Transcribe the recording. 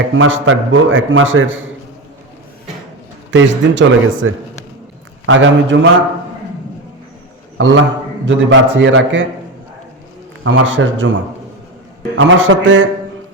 এক মাস থাকবো, এক মাসের 23 দিন চলে গেছে। আগামী জুমা আল্লাহ যদি বাঁচিয়ে রাখে আমার শেষ জুমা। আমার সাথে।